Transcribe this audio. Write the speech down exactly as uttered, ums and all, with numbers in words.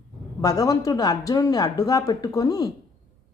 భగవంతుడు అర్జునుడిని అడ్డుగా పెట్టుకొని.